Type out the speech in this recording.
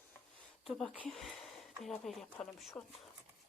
Dur bakayım. Beraber yapalım şu anda.